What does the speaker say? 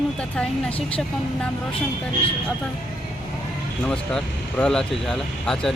તથા અહીંના શિક્ષકોનું નામ રોશન કરીશું. આભાર. નમસ્કાર, પ્રહલાદસિંહ ઝાલા, આચાર્ય.